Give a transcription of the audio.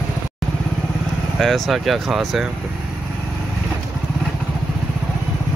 ऐसा क्या खास है यहाँ पे।